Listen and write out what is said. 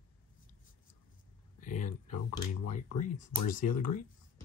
And no, green, white, green. Where's the other green?